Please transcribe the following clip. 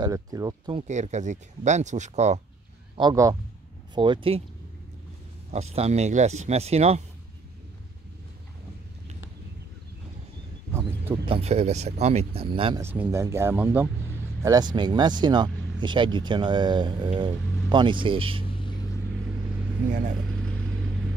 Előtti lottunk érkezik Bencuska, Aga, Folti, aztán még lesz Messina, amit tudtam, fölveszek, amit nem, nem, ezt mindent elmondom. De lesz még Messina, és együtt jön Panisz és mi a neve?